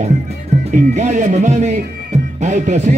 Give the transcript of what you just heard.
Ingalla Mamani al presidente.